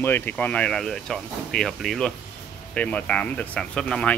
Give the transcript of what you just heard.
Thì con này là lựa chọn cực kỳ hợp lý luôn. TM8 được sản xuất năm